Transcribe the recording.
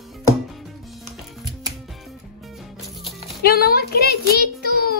Eu não acredito!